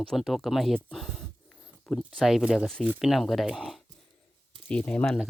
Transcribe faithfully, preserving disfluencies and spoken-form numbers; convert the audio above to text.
ฝนตกก็มาเฮ็ด พุ่นใส่ไปแล้วก็สีดไปน้ำก็ได้ สีดให้มันนะ